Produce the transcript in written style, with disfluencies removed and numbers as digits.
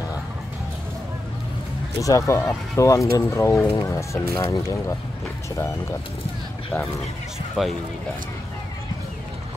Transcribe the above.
ដោយសារគាត់អត់ទាន់មានរោងសំណាញ់អញ្ចឹងគាត់ច្រើនគាត់តាមស្ពៃតាម។